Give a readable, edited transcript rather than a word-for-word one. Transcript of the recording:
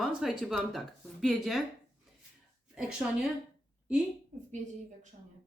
Słuchajcie, byłam tak, w biedzie, w Actionie i W biedzie i w Actionie.